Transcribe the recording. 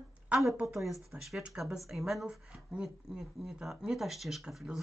Ale po to jest ta świeczka bez amenów, nie ta ścieżka filozoficzna.